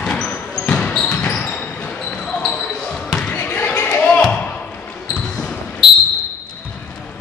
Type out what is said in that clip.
Get it, get it, get it!